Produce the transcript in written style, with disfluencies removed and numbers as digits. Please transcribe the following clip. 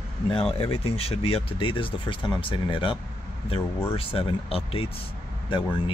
Now everything should be up to date. This is the first time I'm setting it up. There were 7 updates that were needed.